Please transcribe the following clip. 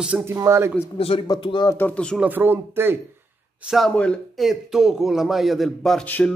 Senti male, mi sono ribattuto un'altra volta sulla fronte. Samuel Eto'o con la maglia del Barcellona.